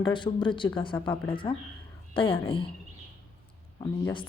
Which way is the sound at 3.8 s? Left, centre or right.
Centre.